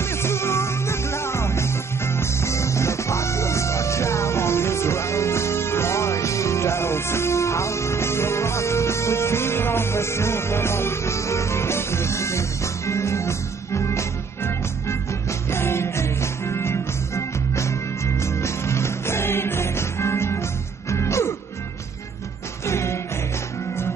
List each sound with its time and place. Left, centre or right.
0.0 s music: left
22.7 s music: left